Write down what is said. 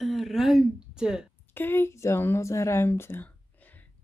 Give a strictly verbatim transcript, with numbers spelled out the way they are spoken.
Een ruimte. Kijk dan, wat een ruimte.